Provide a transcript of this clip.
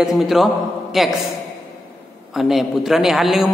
મિત્રો, એક્સ. અને પુત્રની હાલની ઉંમર.